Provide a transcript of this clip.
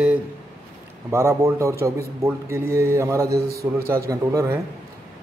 12 volt और 24 volt के लिए ये हमारा जैसे solar charge controller है।